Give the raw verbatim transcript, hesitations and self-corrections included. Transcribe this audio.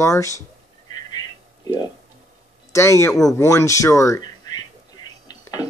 Bars? Yeah. Dang it, we're one short.